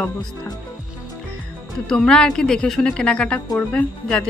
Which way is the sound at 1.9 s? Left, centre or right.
Centre.